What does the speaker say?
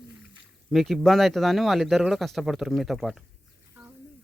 మీకు ఇబ్బంది అవుతుందని వాళ్ళిద్దరు కూడా కష్టపడతారు మీతో పాటు. అవును.